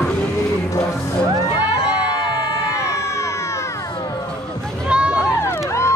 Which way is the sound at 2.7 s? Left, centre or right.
Left.